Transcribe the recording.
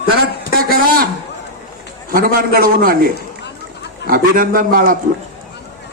जरा त्या करा. हनुमानगडहून आले. अभिनंदन बाळ आपलं.